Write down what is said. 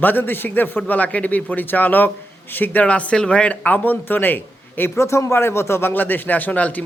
বাজন্তী Sikdar football একাডেমির পরিচালক শিকদার রাসেল ভাইয়ের আমন্ত্রণে এই প্রথমবারের মতো বাংলাদেশ ন্যাশনাল টিম।